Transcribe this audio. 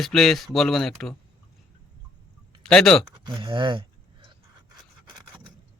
Please বলবেন একটু, তাই তো? হ্যাঁ।